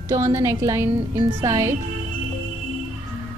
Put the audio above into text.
Turn the neckline inside.